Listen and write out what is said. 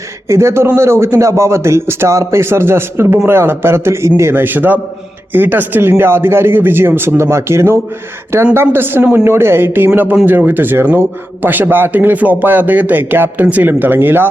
ഇതേ തുടർന്ന് രോഹിത്തിന്റെ അഭാവത്തിൽ സ്റ്റാർ പേസർ ജസ്പ്രീത് ബുംറയാണ് പെർത്തിൽ ഇന്ത്യയെ നയിച്ചത്. ഈ ടെസ്റ്റിൽ ഇന്ത്യ ആധികാരിക വിജയം സ്വന്തമാക്കിയിരുന്നു. രണ്ടാം ടെസ്റ്റിന് മുന്നോടിയായി ടീമിനൊപ്പം രോഹിത് ചേർന്നു. പക്ഷെ ബാറ്റിംഗിൽ ഫ്ലോപ്പായ അദ്ദേഹത്തെ ക്യാപ്റ്റൻസിയിലും തിളങ്ങിയില്ല.